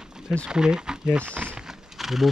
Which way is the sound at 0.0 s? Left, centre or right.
Right.